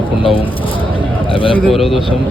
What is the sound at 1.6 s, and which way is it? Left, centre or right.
Speech, centre.